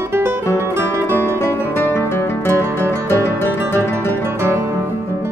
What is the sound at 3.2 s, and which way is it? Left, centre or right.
Music, left.